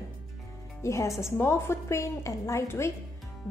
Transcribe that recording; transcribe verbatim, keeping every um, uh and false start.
It has a small footprint and lightweight.